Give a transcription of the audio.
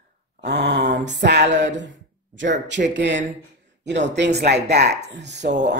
salad, jerk chicken, you know, things like that. So.